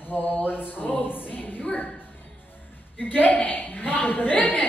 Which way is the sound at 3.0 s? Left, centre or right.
Left.